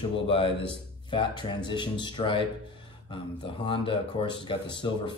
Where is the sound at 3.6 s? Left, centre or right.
Centre.